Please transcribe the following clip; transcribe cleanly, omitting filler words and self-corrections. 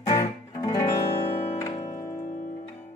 (no speech)